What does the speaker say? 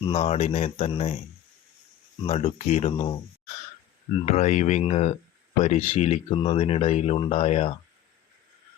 നാടിനെ തന്നെ നടുക്കിയിരുന്നു. ഡ്രൈവിംഗ് പരിശീലിക്കുന്നതിനിടയിലുണ്ടായ.